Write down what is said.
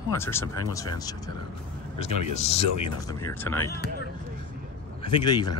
There's some Penguins fans. Check that out. There's going to be a zillion of them here tonight. I think they even